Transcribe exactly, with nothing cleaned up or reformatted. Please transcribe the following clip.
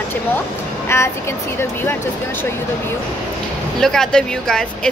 Mall. As you can see the view, I'm just gonna show you the view. Look at the view, guys.